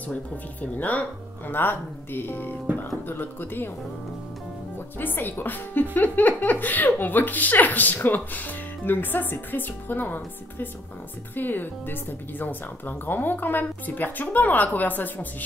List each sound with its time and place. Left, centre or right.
0.1 s speech: left
4.7 s speech: left